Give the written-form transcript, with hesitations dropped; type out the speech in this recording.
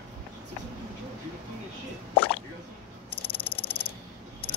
It's not your choice. You're the king of shit. You got some?